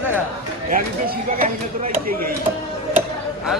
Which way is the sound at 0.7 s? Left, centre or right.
Right.